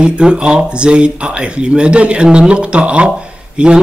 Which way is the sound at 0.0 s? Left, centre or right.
Centre.